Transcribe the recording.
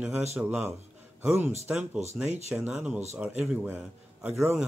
Universal love. Homes, temples, nature and animals are everywhere, are growing.